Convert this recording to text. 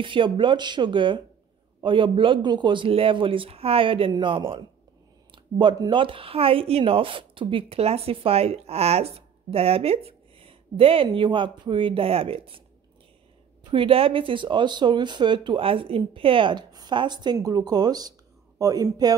If your blood sugar or your blood glucose level is higher than normal, but not high enough to be classified as diabetes, then you have prediabetes. Prediabetes is also referred to as impaired fasting glucose or impaired